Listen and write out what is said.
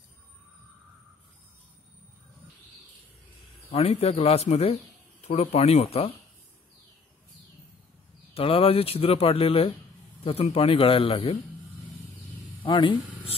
आणि त्या ग्लासमध्ये थोडं पाणी होता. तळाला जे छिद्र पाडलेलं आहे त्यातून पाणी गळायला लागेल आणि.